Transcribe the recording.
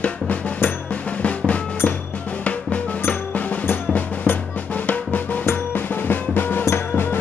(no speech)